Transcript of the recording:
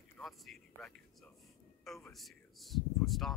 Do not see any records of overseers for Star.